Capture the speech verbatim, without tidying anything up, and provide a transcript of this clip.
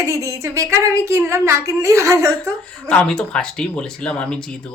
দিয়ে দিয়েছে। বেকার আমি কিনলাম, না কিনলেই ভালো হতো। তা আমি তো ফার্স্টেই বলেছিলাম আমি জিতবো।